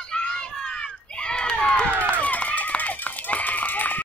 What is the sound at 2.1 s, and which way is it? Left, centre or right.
Run, left.